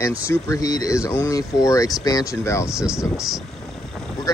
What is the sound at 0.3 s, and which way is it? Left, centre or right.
Speech, centre.